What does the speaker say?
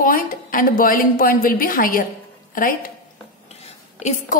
Point and boiling point will be higher, right? If